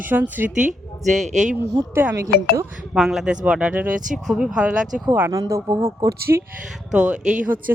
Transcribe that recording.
ভীষণ স্মৃতি যে এই মুহূর্তে আমি কিন্তু বাংলাদেশ বর্ডারে রয়েছি। খুবই ভালো লাগছে, খুব আনন্দ উপভোগ করছি। তো এই হচ্ছে।